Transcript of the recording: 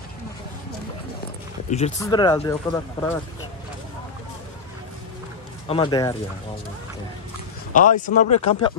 Ücretsizdir herhalde, o kadar para verdik. Ama değer ya vallahi değer. Aa, insanlar buraya kamp yapmış.